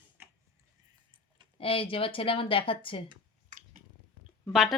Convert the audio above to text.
এই যে আমার ছেলে আমার দেখাচ্ছে। বাটার।